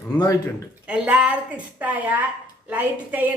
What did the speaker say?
നന്നായിട്ടുണ്ട്. എല്ലാവർക്കും ഇഷ്ടമായ ലൈക്ക് ചെയ്യണം.